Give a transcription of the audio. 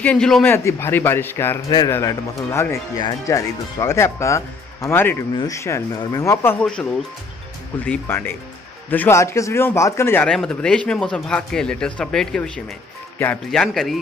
इन जिलों में अति भारी बारिश का रेड अलर्ट मौसम विभाग ने किया जारी। तो स्वागत है आपका हमारे YouTube news channel में और मैं हूं आपका होस्ट दोस्त कुलदीप पांडे। दर्शकों, आज के इस वीडियो में बात करने जा रहे हैं मध्य प्रदेश में मौसम विभाग के लेटेस्ट अपडेट के विषय में। क्या है जानकारी,